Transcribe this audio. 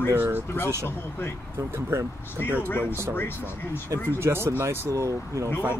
Their position compared to where we started from, and through just a nice little, 5